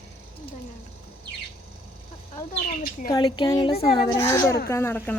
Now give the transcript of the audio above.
കളിക്കാനുള്ള സാധനങ്ങൾ പെറുക്കാൻ നടക്കണം.